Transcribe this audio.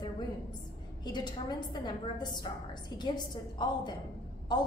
Their wounds. He determines the number of the stars. He gives to all them all.